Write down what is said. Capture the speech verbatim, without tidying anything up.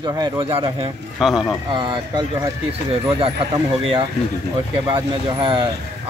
जो है रोज़ा रहे। हाँ हाँ हाँ। आ, कल जो है तीस रोज़ा ख़त्म हो गया। उसके बाद में जो है।